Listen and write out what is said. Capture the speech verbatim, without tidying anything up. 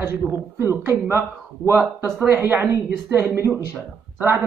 أجده في القمة، وتصريح يعني يستاهل مليون إشادة صراحة.